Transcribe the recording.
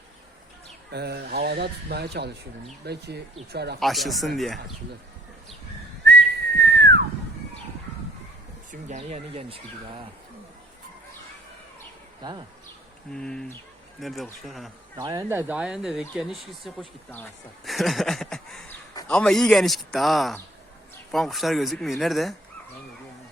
Havada tutmaya çalışıyorum. Belki uçarak Açılsın diye. Açılır. Şimdi yeni yeni geniş gidiyor ha. Değil mi? Nerede kuşlar ha? Daha yeni de geniş gitse kuş gitti anası. Ama iyi geniş gitti ha. Bak kuşlar gözükmüyor. Nerede? Ben görüyorum.